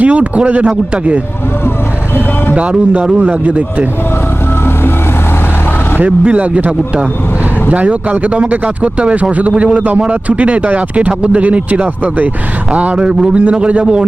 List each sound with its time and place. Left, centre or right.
0.0 s a man's voice: right
2.6 s a man's voice: right
6.1 s a man's voice: right